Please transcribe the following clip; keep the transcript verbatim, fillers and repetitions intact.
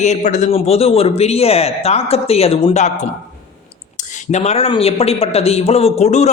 ஏற்படுதுங்கும் போது ஒரு பெரிய தாக்கத்தை அது உண்டாக்கும். இந்த மரணம் எப்படிப்பட்டது, இவ்வளவு கொடூர.